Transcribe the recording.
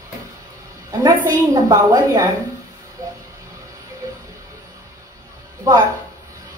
I'm not saying na bawal yan, but